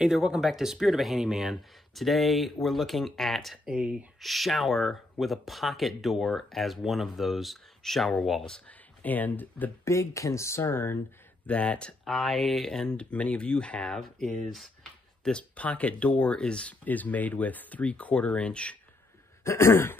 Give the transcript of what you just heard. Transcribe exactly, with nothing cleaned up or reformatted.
Hey there, welcome back to Spirit of a Handyman. Today we're looking at a shower with a pocket door as one of those shower walls. And the big concern that I and many of you have is this pocket door is, is made with three quarter inch